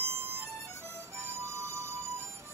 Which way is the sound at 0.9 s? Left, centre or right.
Right.